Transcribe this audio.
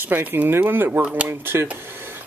Spanking new one that we're going to